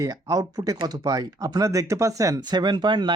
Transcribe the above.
আউটপুটে কত পাই। আপনারা দেখতে পাচ্ছেন 7.